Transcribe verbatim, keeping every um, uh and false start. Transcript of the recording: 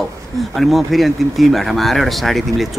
अनि म फेरि अनि तिमी तिमी ठाउँमा आएर एउटा साडी तिमीले।